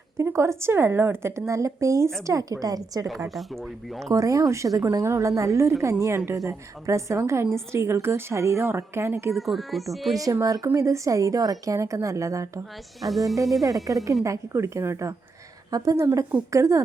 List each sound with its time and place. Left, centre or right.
0.2 s a woman's voice: right
3.2 s speech: centre
4.0 s a woman's voice: right
9.3 s speech: centre
10.4 s a woman's voice: right
13.0 s speech: centre
13.9 s a woman's voice: right
15.7 s a woman's voice: right